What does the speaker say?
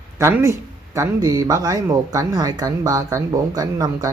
Cánh đi, cánh thì bác ấy một cánh, hai cánh, ba cánh, bốn cánh, năm cánh.